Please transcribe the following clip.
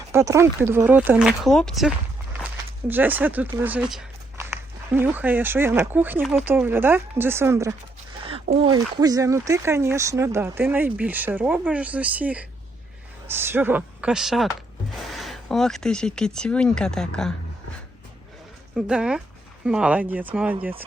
Патрон під ворота на хлопців. Джеся тут лежить, нюхає, що я на кухні готовлю, да, Джесондра? Ой, Кузя, ну ти, звісно, да, ти найбільше робиш з усіх. Що, кошак? Ох ти ж і кицюнька така. Да? Молодець, молодець.